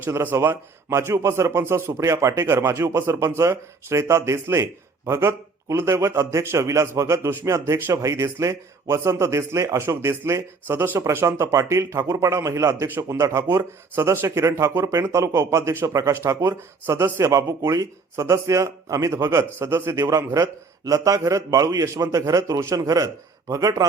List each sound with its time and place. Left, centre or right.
0.0 s a man's voice: right